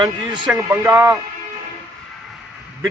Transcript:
Ranjit Singh Banga.